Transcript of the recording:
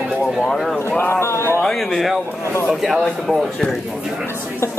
More water. Wow. Oh, I'm gonna need help. Okay, I like the bowl of cherries one.